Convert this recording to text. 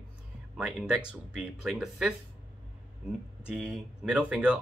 My index will be playing the fifth, the middle finger